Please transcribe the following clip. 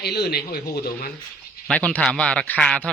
ไอ้ลื่นในห้อยหูตัวมัน หลายคนถามว่าราคาเท่า